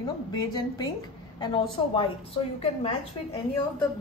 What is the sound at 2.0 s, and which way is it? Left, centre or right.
Speech, centre.